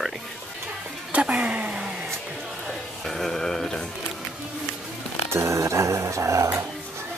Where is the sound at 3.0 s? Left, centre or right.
Centre.